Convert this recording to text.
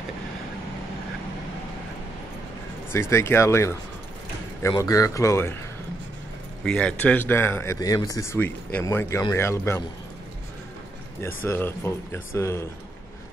Six State Catalina and my girl Chloe. We had touchdown at the Embassy Suite in Montgomery, Alabama. Yes, sir, folks. Yes, sir.